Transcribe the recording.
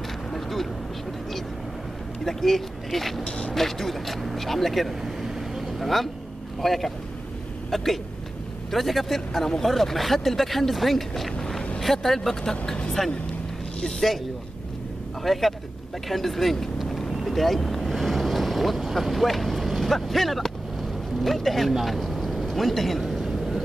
مشدودة، مش فاتح ايدي، إيدك إيه؟ اهي مشدودة، مش عامله كده، تمام؟ اهو يا كابتن. Okay، دلوقتي يا كابتن أنا مجرد ما خدت ال back handspring خدت عليه ال back tuck في ثانية. إزاي؟ أيوه. اهو يا كابتن ال back handspring بتاعي اهو، واحد هنا بقى، وانت هنا، وانت هنا.